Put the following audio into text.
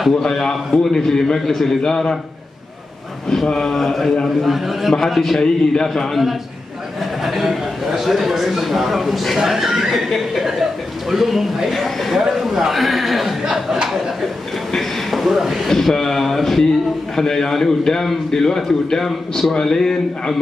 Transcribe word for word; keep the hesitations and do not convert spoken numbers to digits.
وهيعاقبوني في مجلس الإدارة، فيعني ما حدش هيجي يدافع عني. ففي إحنا يعني قدام دلوقتي قدام سؤالين عن.